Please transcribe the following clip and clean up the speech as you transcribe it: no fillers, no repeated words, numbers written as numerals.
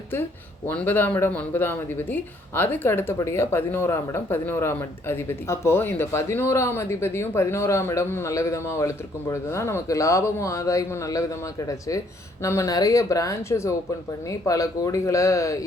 அடுத்து 9ஆம் இடம் 9ஆம் அதிபதி, அதுக்கு அடுத்தபடியாக 11ஆம் இடம் 11ஆம் அதிபதி. அப்போது இந்த 11ஆம் அதிபதியும் 11ஆம் இடமும் நல்ல விதமாக வலுத்திருக்கும் பொழுது தான் நமக்கு லாபமும் ஆதாயமும் நல்ல விதமாக கிடச்சி நம்ம நிறைய பிரான்ச்சஸ் ஓப்பன் பண்ணி பல கோடிகளை